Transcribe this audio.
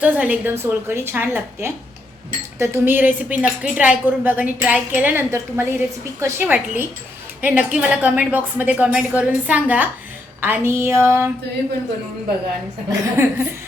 झाले एकदम सोलकढी छान लागते. तर तुम्ही ही रेसिपी नक्की ट्राय करून बघा आणि ट्राय केल्यानंतर तुम्हाला ही रेसिपी कशी वाटली हे नक्की मला कमेंट बॉक्समध्ये कमेंट करून सांगा. आणि तुम्ही पण बनवून बघा आणि सांगा.